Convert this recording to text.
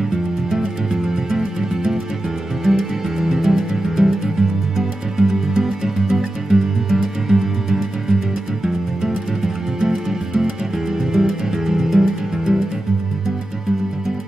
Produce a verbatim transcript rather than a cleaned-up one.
(no speech)